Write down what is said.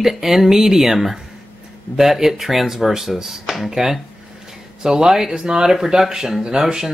And medium that it transverses, okay? So light is not a production. The notion